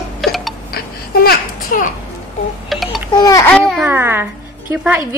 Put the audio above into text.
Pupa. Pupa.